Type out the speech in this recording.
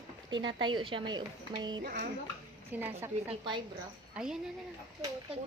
Tinatayo siya, may sinasaksak. 25 ra. Ayan na na.